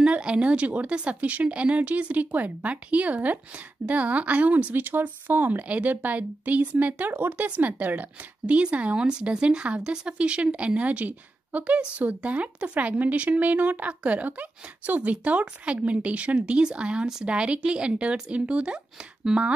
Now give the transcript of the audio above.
Energy or the sufficient energy is required, but here the ions which are formed either by this method or this method, these ions doesn't have the sufficient energy. Okay, so that the fragmentation may not occur. Okay, so without fragmentation, these ions directly enters into the mass.